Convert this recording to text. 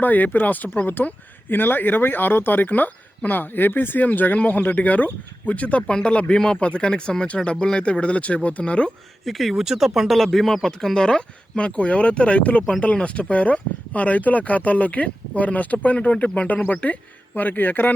AP రాష్ట్ర ప్రభుత్వం ఈ నెల 26వ తారీఖున మన ఏపీ సీఎం జగన్మోహన్ రెడ్డి గారు ఉచిత పంటల బీమా పథకానికి సంబంధించిన డబ్బులను అయితే విడుదల చేయబోతున్నారు. ఇక ఈ ఉచిత పంటల బీమా పథకం ద్వారా మనకు ఎవరైతే రైతులు పంటలు నష్టపోయారో ఆ రైతుల ఖాతాల్లోకి వారు నష్టపోయినటువంటి పంటను బట్టి వారికి ఎకరానికి